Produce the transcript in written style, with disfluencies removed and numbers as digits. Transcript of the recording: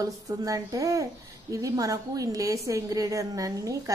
కొలుస్తుందంటే ఇది మనకు ఇందులో వేసే ఇంగ్రీడియంట్ అన్ని.